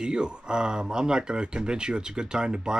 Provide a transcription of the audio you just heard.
You. I'm not going to convince you it's a good time to buy.